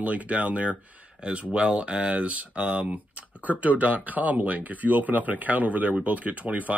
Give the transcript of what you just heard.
Link down there, as well as a crypto.com link. If you open up an account over there, we both get 25%